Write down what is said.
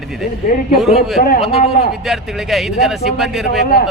ನಡೆದಿದೆ. 100 ವಿದ್ಯಾರ್ಥಿಗಳಿಗೆ 5 ಜನ ಸಿಬ್ಬಂದಿ ಇರಬೇಕು ಅಂತ.